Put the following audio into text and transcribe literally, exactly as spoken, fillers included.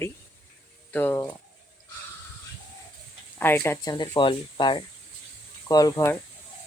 তো আর এটা হচ্ছে আমাদের কল পাড়, কল ঘর।